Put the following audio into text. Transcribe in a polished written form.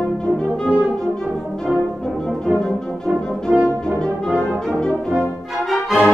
(no speech)